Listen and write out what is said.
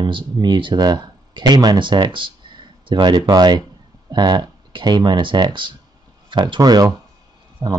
Mu to the k minus x divided by k minus x factorial, and on